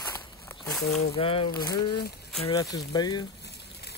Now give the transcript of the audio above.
It's like a little guy over here. Maybe that's his bed.